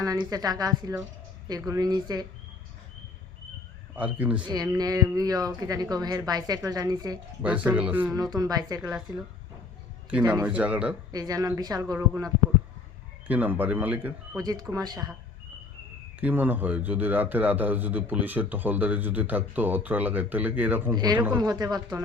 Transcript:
নিচে টাকা ছিল, এগুলি নিচে। আর কি নিছে? এমনি ইয়ে কি জানি কম হের বাইসাইকেলটা নিচে। বাইসাইকেল আছে। নতুন বাইসাইকেল আছিল। কি নাম এই জায়গাটার? এই যার নাম বিশাল রঘুনাথপুর। কি নাম বাড়ি মালিকের? অজিত কুমার সাহা। কি মনে হয়, যদি রাতের আধারে যদি পুলিশের টহলদারি যদি থাকতো অত্র এলাকায়, তাহলে কি এরকম ঘটনা এরকম হতে পারতো না।